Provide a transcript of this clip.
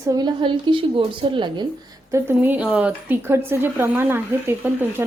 चवीला हलकीशी गोडसर लागेल. तर तुम्ही तिखटचं जे प्रमाण आहे ते पण तुमच्या